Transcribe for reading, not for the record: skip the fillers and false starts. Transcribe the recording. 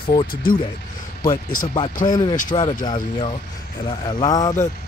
Afford to do that. But it's about planning and strategizing, y'all. And a lot of